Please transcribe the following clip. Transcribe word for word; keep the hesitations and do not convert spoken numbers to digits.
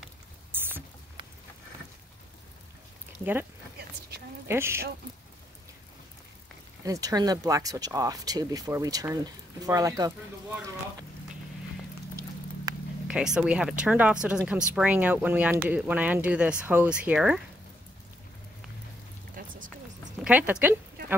Can you get it? Ish. And turn the black switch off too before we turn, before I let go. Okay, so we have it turned off so it doesn't come spraying out when we undo, when I undo this hose here. That's as good as it's. Okay, that's good?